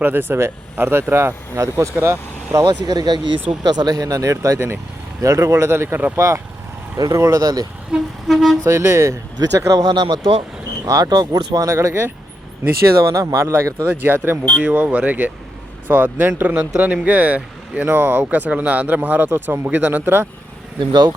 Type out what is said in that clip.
ಪ್ರದೇಶವೇ, ಅರ್ಥ ಆಯ್ತಾ? ಅದಕ್ಕೋಸ್ಕರ ಪ್ರವಾಸಿಗರಿಗಾಗಿ ಈ ಸೂಕ್ತ ಸಲಹೆಯನ್ನು ನೀಡ್ತಾ ಇದ್ದೀನಿ. ಎಲ್ರಿಗೂ ಒಳ್ಳೇದಾಗಲಿ ಕಣ್ರಪ್ಪ, ಎಲ್ರಿಗೂ ಒಳ್ಳೇದಾಗಲಿ. ಸೊ ಇಲ್ಲಿ ದ್ವಿಚಕ್ರ ವಾಹನ ಮತ್ತು ಆಟೋ, ಗೂಡ್ಸ್ ವಾಹನಗಳಿಗೆ ನಿಷೇಧವನ್ನು ಮಾಡಲಾಗಿರ್ತದೆ ಜಾತ್ರೆ ಮುಗಿಯುವವರೆಗೆ. ಸೊ 18ರ ನಂತರ ನಿಮಗೆ ಏನೋ ಅವಕಾಶಗಳನ್ನು, ಅಂದರೆ ಮಹಾರಥೋತ್ಸವ ಮುಗಿದ ನಂತರ ನಿಮ್ಗೆ ಅವಕಾಶ.